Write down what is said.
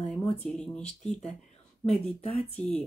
Emoții liniștite, meditații.